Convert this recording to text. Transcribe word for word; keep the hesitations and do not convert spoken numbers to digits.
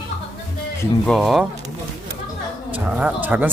긴 거. 자, 작은.